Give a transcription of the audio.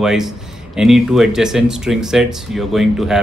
Wise, any two adjacent string sets, you're going to have